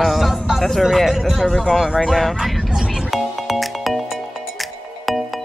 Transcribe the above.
That's where we're at. That's where we're going right now.